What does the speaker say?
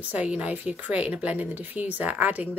So, you know, if you're creating a blend in the diffuser, adding